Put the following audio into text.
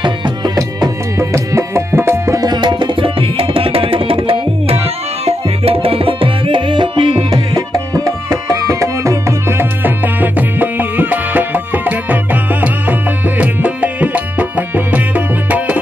(no speech)